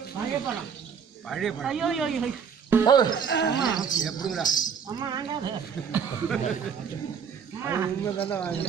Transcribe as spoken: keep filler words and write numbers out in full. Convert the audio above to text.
பழைய படம். பழைய படம். ஐயோ ஐயோ ஐயோ. எப்படிங்களா? அம்மா, வேண்டாது. உண்மை தானே.